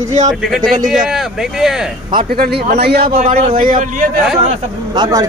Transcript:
लीजिए आप टिकट लीजिए, नहीं दिए हैं। आप टिकट बनाइए, आप गाड़ी बढ़वाइए, आप गाड़ी।